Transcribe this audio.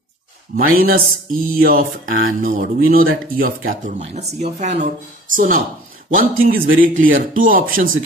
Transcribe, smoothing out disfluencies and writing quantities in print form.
minus E of anode. We know that E of cathode minus E of anode. So now, one thing is very clear. Two options you